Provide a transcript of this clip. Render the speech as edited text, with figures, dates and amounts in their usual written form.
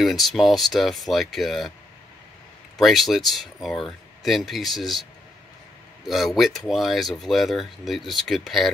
Doing small stuff like bracelets or thin pieces width-wise of leather. It's good pattern.